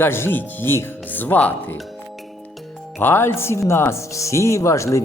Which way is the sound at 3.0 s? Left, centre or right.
Left.